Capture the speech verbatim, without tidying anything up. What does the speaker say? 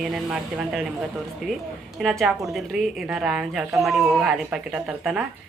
ಏನೇನು ಮಾಡ್ತೀವಿ ಅಂತೇಳಿ ನಿಮ್ಗೆ ತೋರಿಸ್ತೀವಿ. ಇನ್ನು ಚಾ ಕುಡ್ದಿಲ್ರಿ. ಇನ್ನು ರಾಯಣ ಜಳಕ ಮಾಡಿ ಹೋಗಿ ಹಾಲಿನ ಪ್ಯಾಕೆಟ ತರ್ತಾನ.